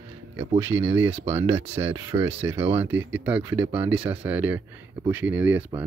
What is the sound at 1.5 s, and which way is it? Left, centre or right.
Speech, centre.